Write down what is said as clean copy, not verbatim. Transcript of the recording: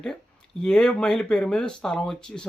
అంటే ఏ మహిళ పేరు మీద స్థలం వచ్చి